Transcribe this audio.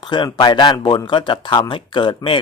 เคลื่อนไปด้านบนก็จะทำให้เกิดเมฆ